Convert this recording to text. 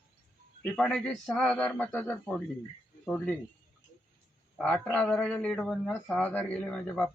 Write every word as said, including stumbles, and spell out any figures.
पिपाण्याची सहा हजार मतं जर फोडली सोडली तर अठरा हजाराच्या लीडमधनं सहा हजार गेले म्हणजे बाप.